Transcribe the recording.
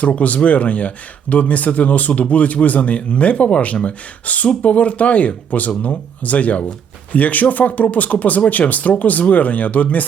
Строку звернення до адміністративного суду будуть визнані неповажними, суд повертає позовну заяву. Якщо факт пропуску позивачем строку звернення до адміністративного